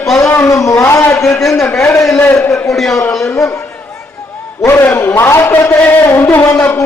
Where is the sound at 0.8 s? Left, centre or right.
Left.